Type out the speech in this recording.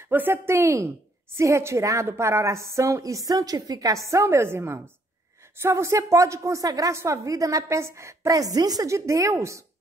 Você tem se retirado para oração e santificação, meus irmãos? Só você pode consagrar sua vida na presença de Deus.